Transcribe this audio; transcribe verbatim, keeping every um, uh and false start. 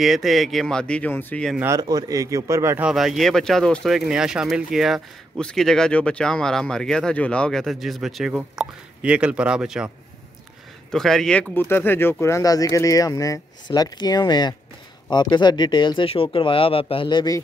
ये थे एक ये मादी जोन सी, ये नर और एक ये ऊपर बैठा हुआ है। ये बच्चा दोस्तों एक नया शामिल किया है, उसकी जगह जो बच्चा हमारा मर गया था, झोला हो गया था जिस बच्चे को, ये कलपरा बच्चा। तो खैर ये कबूतर थे जो कुरानदाजी के लिए हमने सेलेक्ट किए हुए हैं। आपके साथ डिटेल से शो करवाया हुआ है पहले भी।